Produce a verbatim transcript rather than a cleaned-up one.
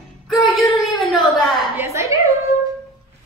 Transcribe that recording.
Girl, you don't even know that. Yes, I do.